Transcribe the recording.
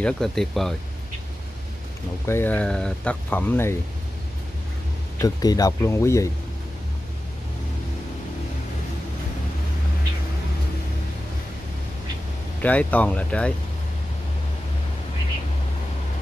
Rất là tuyệt vời. Một cái tác phẩm này cực kỳ độc luôn quý vị. Trái toàn là trái.